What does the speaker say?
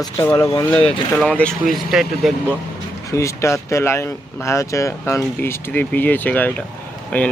ভালো বন্ধ হয়ে গেছে। চলো আমাদের সুইচটা একটু দেখবো। সুইচটাতে লাইন ভাই হচ্ছে, কারণ বৃষ্টিতে ভিজেছে গাড়িটা, ওই জন্য।